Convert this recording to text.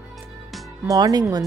Morning வந்து.